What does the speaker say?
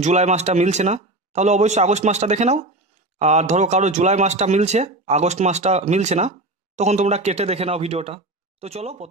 জুলাই মাসটা মিলছে না, তাহলে অবশ্যই আগস্ট মাসটা দেখে নাও। আর ধরো কারো জুলাই মাসটা মিলছে, আগস্ট মাসটা মিলছে না, তখন তোমরা কেটে দেখে নাও ভিডিওটা। তো চলো।